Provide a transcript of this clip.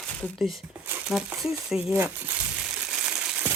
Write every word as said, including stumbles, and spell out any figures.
Тут десь нарциси є.